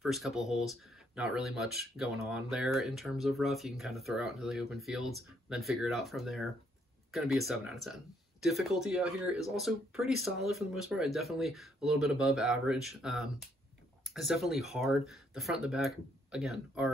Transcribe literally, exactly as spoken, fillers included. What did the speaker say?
First couple holes, not really much going on there in terms of rough. You can kind of throw out into the open fields, then figure it out from there. Gonna be a seven out of ten. Difficulty out here is also pretty solid for the most part. I definitely a little bit above average. Um, it's definitely hard. The front and the back, again, are